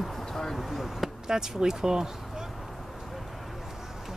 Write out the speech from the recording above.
That's really cool.